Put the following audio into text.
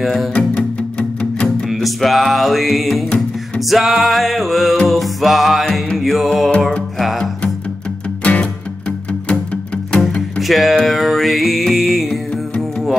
In this valley, I will find your path, carry you.